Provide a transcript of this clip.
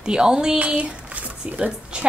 The only, let's see, let's check.